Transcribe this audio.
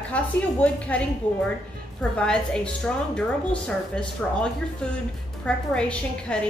Acacia wood cutting board provides a strong, durable surface for all your food preparation, cutting,